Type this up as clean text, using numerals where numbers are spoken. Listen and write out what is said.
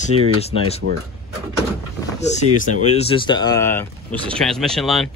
Serious nice work. Serious nice work. Is this the what's this transmission line?